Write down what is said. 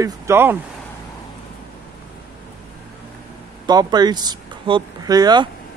Moved on. Bobby's Pub here.